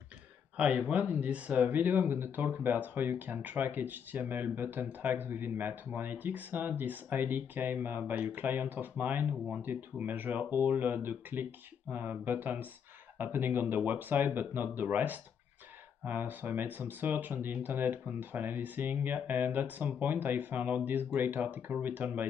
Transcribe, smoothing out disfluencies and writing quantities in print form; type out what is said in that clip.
Hi everyone, in this video I'm going to talk about how you can track HTML button tags within Matomo Analytics. This idea came by a client of mine who wanted to measure all the click buttons happening on the website but not the rest. So I made some search on the internet, couldn't find anything, and at some point I found out this great article written by